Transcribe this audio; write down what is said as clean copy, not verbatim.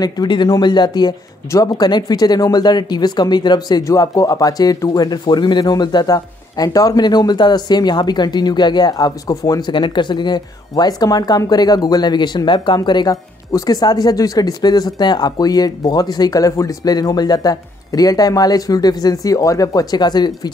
Connectivity देखने को मिल जाती है। जो आपको कनेक्ट फीचर देखने को मिलता है TVS company की तरफ से, जो आपको अपाचे 204 भी में देखने को मिलता था, एंटॉर्क में देखने को मिलता था, सेम यहाँ भी कंटिन्यू किया गया है। आप इसको फ़ोन से कनेक्ट कर सकेंगे, वॉइस कमांड काम करेगा, Google navigation map काम करेगा। उसके साथ ही साथ जो इसका डिस्प्ले दे सकते हैं आपको, ये बहुत ही सही कलरफुल डिस्प्ले देखने को मिल जाता है। Real time mileage, fuel efficiency और भी आपको अच्छे खासे फीचर।